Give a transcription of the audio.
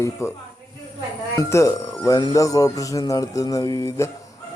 അറിയിപ്പ്. സംസ്ഥാനത്ത് വനിതാ കോർപ്പറേഷൻ നടത്തുന്ന വിവിധ.